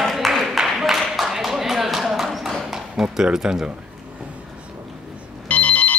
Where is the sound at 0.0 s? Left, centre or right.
Centre.